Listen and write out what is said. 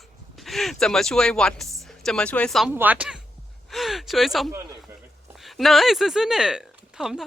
จะมาช่วยวัด จะมาช่วยซ่อมวัด ช่วยซ่อม Nice, isn't it? ทอม.